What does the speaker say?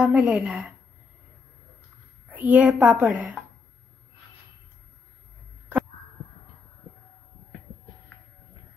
हमें लेना है। ये पापड़ है।